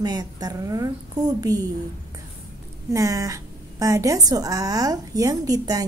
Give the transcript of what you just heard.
Meter kubik. Nah, pada soal yang ditanya